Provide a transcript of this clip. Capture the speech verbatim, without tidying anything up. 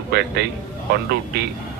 Pettai, Panruti.